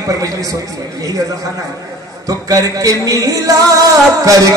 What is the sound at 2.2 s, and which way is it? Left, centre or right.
A man's voice, right.